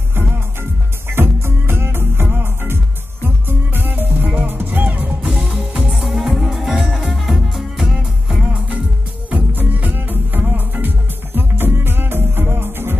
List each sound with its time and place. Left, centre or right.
0.1 s music: right
6.0 s music: centre
9.3 s music: right